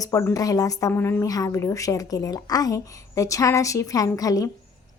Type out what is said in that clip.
पडून राहिला असता, म्हणून मी हा व्हिडिओ शेअर केलेला आहे. तर छान अशी फॅनखाली.